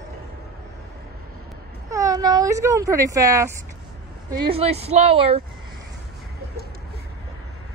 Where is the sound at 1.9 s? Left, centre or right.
Centre.